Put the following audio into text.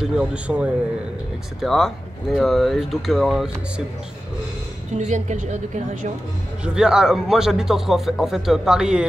Ingénieur du son, etc. Et donc c'est. Tu nous viens de quelle région? Moi j'habite entre en fait Paris.